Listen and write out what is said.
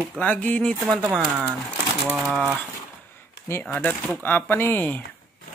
Lagi nih teman-teman. Wah, ini ada truk apa nih?